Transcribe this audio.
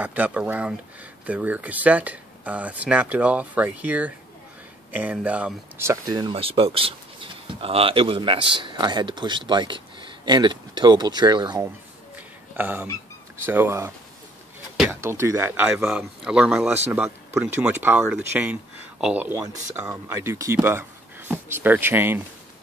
Wrapped up around the rear cassette, snapped it off right here, and sucked it into my spokes. It was a mess. I had to push the bike and a towable trailer home. Yeah, don't do that. I learned my lesson about putting too much power to the chain all at once. I do keep a spare chain.